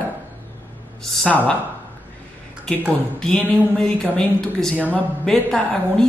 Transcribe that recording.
SABA, que contiene un medicamento que se llama beta agonista.